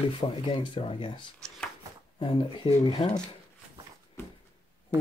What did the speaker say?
Fight against her, I guess. And here we have.